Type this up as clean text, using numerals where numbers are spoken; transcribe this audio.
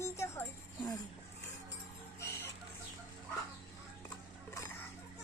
দিতে হয়।